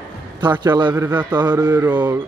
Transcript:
Takk kærlega fyrir þetta, Hörður, og